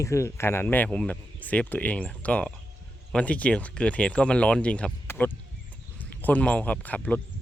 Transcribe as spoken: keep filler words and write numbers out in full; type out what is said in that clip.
นี่คือขนาดแม่ผมแบบ save ตัวเองนะก็ วันที่เกิดเกิดเหตุก็มันร้อนจริงครับรถ คนเมาครับขับรถ